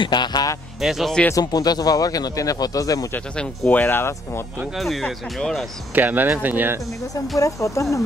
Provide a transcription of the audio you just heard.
Ajá, eso sí es un punto a su favor, que no tiene fotos de muchachas encueradas como tú. Ni de señoras. Que andan enseñando. Conmigo son puras fotos nomás.